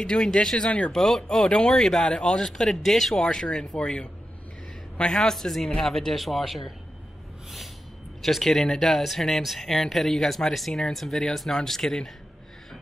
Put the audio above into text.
Doing dishes on your boat? Oh, don't worry about it. I'll just put a dishwasher in for you. My house doesn't even have a dishwasher. Just kidding, it does. Her name's Erin Pitta. You guys might have seen her in some videos. No, I'm just kidding.